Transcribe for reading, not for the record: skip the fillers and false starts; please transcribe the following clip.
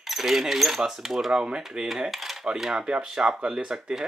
Train है ये, बस बोल रहा हूँ मैं, ट्रेन है। और यहाँ पे आप शार्प कर ले सकते हैं।